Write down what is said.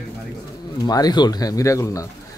Marigold, হ্যাঁ মিরাগোল্ড না।